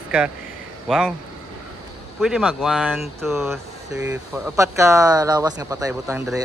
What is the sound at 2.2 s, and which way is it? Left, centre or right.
Speech, centre.